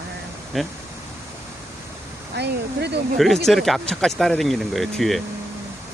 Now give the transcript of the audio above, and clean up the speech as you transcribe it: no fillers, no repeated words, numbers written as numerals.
예? 아니 그래도 그래서 저렇게 악착같이 따라다니는 거예요, 뒤에.